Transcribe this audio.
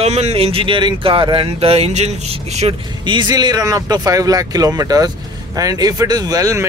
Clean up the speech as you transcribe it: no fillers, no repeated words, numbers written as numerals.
German engineering car, and the engine should easily run up to 5 lakh kilometers. And if it is well